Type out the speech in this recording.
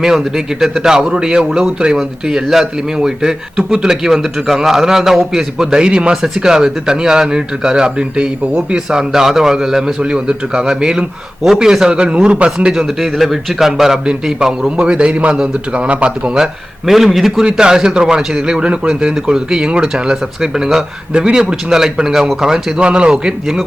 வந்துட்டு கிட்டத்தட்ட அவருடைய உளவுத்துறை வந்துட்டு எல்லாத்துலயுமே போயிட்டு துப்பு துலக்கி வந்துட்டு இருக்காங்க. அதனால தான் ஓபிஎஸ் இப்போ தைரியமா சசிகலா வைத்து தனியாளா நின்றுட்டு இருக்காரு அப்படின்ட்டு இப்போ ஓபிஎஸ் அந்த ஆதரவாளர்கள் எல்லாமே சொல்லி வந்துட்டு இருக்காங்க. மேலும் ஓபிஎஸ் அவர்கள் 100% வந்துட்டு இதுல வெற்றி காண்பார் அப்படின்ட்டு இப்போ அவங்க ரொம்பவே தைரியமா வந்து வந்துட்டு இருக்காங்கன்னா பாத்துக்கோங்க. மேலும் இது குறித்த அரசியல் தொடர்பான செய்திகளை உடனுக்குடன் தெரிந்து கொள்வதற்கு எங்களோட சேனலை சப்ஸ்கிரைப் பண்ணுங்க. இந்த வீடியோ பிடிச்சிருந்தா லைக் பண்ணுங்க. உங்க கமெண்ட்ஸ் எதுவாக இருந்தாலும் ஓகே, எங்க.